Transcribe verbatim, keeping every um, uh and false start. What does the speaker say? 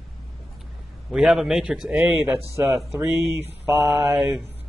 We have a matrix A that's uh, three, five,